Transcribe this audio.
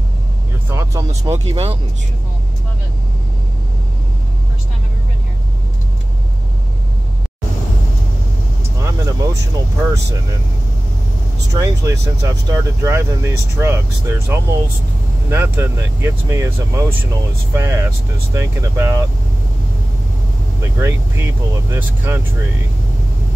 Your thoughts on the Smoky Mountains? Beautiful. Love it. First time I've ever been here. I'm an emotional person, and strangely, since I've started driving these trucks, there's almost nothing that gets me as emotional as fast as thinking about the great people of this country.